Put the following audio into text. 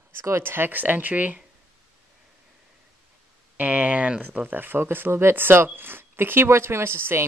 Let's go to text entry. And let's let that focus a little bit. So the keyboard's pretty much the same.